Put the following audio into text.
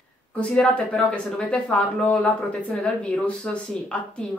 Considerate però che se dovete farlo la protezione dal virus si attiva.